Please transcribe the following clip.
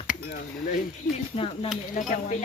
Na nami ilagawan.